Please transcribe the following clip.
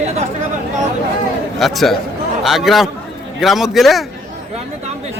আচ্ছা, আর গ্রামত গেলে? গ্রামে দাম বেশি।